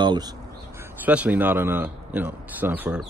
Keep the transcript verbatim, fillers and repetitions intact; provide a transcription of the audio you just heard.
Especially not on a, you know, it's not for